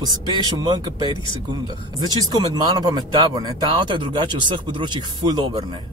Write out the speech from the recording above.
Pospešil manj kot 5 sekundah. Zdaj čisto med mano pa med tabo, ne, ta avto je drugače v vseh področjih ful dober, ne.